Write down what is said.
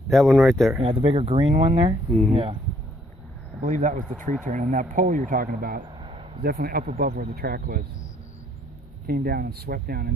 That one right there. Yeah, the bigger green one there. Mm-hmm. Yeah. I believe that was the tree turn. And that pole you're talking about is definitely up above where the track was. Came down and swept down.